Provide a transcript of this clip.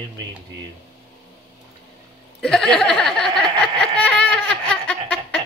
Mean to you.